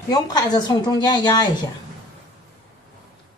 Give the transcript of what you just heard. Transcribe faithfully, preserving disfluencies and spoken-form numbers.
用筷子从中间压一下。